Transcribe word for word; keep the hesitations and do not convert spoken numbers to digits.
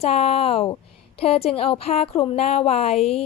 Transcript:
จ้า เธอจึงเอาผ้าคลุมหน้าไว้